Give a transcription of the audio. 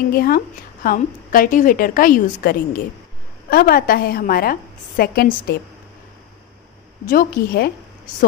हम कल्टीवेटर का यूज़ करेंगे। अब आता है हमारा सेकंड स्टेप, जो कि है।